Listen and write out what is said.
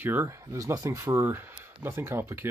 There's nothing complicated.